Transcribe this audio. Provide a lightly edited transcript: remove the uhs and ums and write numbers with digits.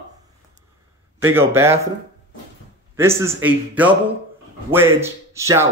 Big old bathroom. This is a double wedge shower.